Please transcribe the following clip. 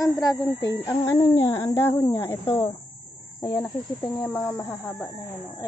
Ang dragon tail, ang ano niya, ang dahon niya, ito. Ayan, nakikita niya yung mga mahahaba na yan. Oh.